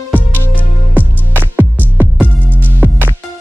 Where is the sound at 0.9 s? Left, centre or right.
Right.